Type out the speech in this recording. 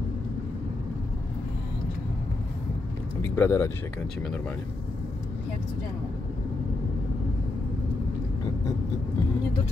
Big Brothera dzisiaj kręcimy normalnie. Jak codziennie. Nie.